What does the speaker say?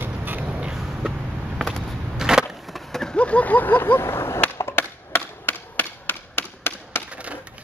Whoop, whoop, whoop, whoop, whoop.